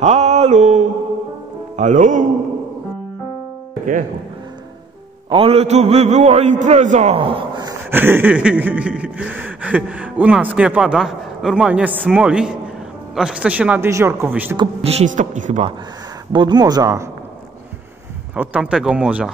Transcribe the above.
Halo? Halo? Jakie echo? Ale tu by była impreza! U nas nie pada, normalnie smoli, aż chce się nad jeziorko wyjść, tylko 10 stopni chyba, bo od morza, od tamtego morza.